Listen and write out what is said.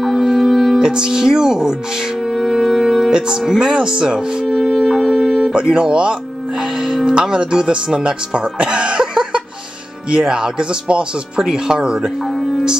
It's huge! It's massive! But you know what? I'm gonna do this in the next part. Yeah, because this boss is pretty hard.